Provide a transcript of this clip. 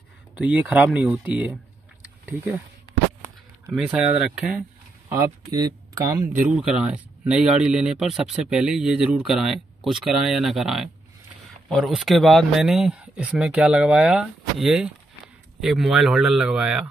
तो ये ख़राब नहीं होती है, ठीक है। हमेशा याद रखें, आप ये काम ज़रूर कराएं, नई गाड़ी लेने पर सबसे पहले ये ज़रूर कराएं, कुछ कराएं या ना कराएं। और उसके बाद मैंने इसमें क्या लगवाया, ये एक मोबाइल होल्डर लगवाया।